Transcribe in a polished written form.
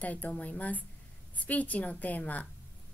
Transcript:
たいと思います。スピーチのテーマ。